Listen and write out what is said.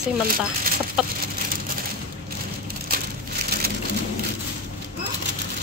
Masih mentah, sepet.